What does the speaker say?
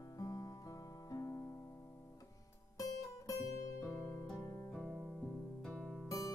(no speech)